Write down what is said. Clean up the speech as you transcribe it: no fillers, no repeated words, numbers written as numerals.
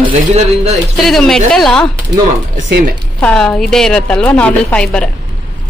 Regular ಇಂದ. Sir, ಇದು metal? No ma'am, same. ಇದೇ ಇರುತ್ತಲ್ವಾ, ನಾರ್ಮಲ್ ಫೈಬರ್?